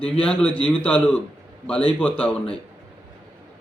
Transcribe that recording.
దివ్యాంగుల జీవితాలు బలైపోతూ ఉన్నాయి.